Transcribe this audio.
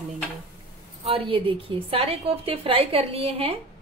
लेंगे। और ये देखिए सारे कोफ्ते फ्राई कर लिए हैं।